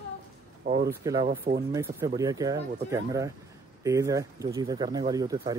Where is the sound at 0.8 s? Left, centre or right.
Centre.